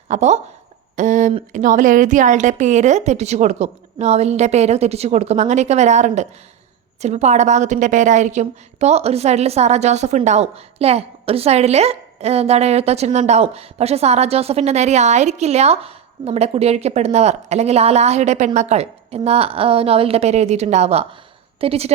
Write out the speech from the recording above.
അപ്പോൾ നോവൽ എഴുതിയ ആളുടെ പേര് തെറ്റിച്ചു കൊടുക്കും, നോവലിന്റെ പേര് തെറ്റിച്ചു കൊടുക്കും, അങ്ങനെയൊക്കെ വരാറുണ്ട്. ചിലപ്പോൾ പാഠഭാഗത്തിന്റെ പേരായിരിക്കും. ഇപ്പോൾ ഒരു സൈഡിൽ സാറാ ജോസഫ് ഉണ്ടാവും അല്ലേ, ഒരു സൈഡിൽ എന്താണ് എഴുത്തച്ഛൻ ഉണ്ടാവും. പക്ഷേ സാറാ ജോസഫിന്റെ നേരെ ആയിരിക്കില്ല നമ്മുടെ കുടിയൊഴിക്കപ്പെടുന്നവർ അല്ലെങ്കിൽ ആലാഹയുടെ പെൺമക്കൾ എന്ന നോവലിന്റെ പേര് എഴുതിയിട്ടുണ്ടാവുക. തെറ്റിച്ചിട്ട്.